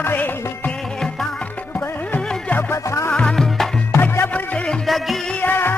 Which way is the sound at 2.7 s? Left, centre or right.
Left.